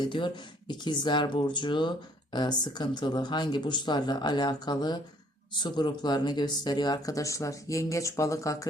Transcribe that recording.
Ediyor. İkizler Burcu sıkıntılı. Hangi burçlarla alakalı su gruplarını gösteriyor arkadaşlar. Yengeç, balık, akrep.